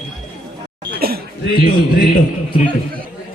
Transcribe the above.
3-2, 3-2. 3-2.